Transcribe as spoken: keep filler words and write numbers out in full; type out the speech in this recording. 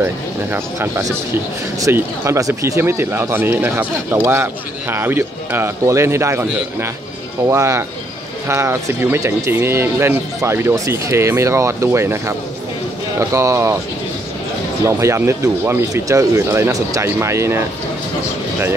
นะครับ หนึ่งพันแปดสิบ พี สี่ หนึ่งพันแปดสิบ พี ที่ไม่ติดแล้วตอนนี้นะครับ แต่ว่าหาวิดีโอตัวเล่นให้ได้ก่อนเถอะนะ เพราะว่า ถ้า ซี พี ยู ไม่เจ๋งจริงนี่เล่นไฟล์วิดีโอ สี่ เค ไม่รอดด้วยนะครับ แล้วก็ ลองพยายามนึกดูว่ามีฟีเจอร์อื่นอะไรน่าสนใจไหมนะ แต่